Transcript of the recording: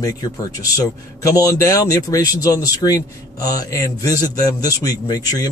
Make your purchase. So come on down. The information's on the screen, and visit them this week. Make sure you